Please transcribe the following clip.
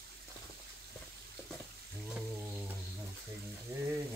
Ồ, xinh thế.